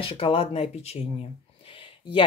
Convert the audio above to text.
Шоколадное печенье. Я